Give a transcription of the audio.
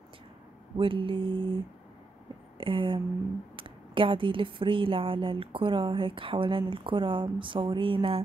واللي قاعد يلف ريلة على الكرة هيك حوالين الكرة مصورينه.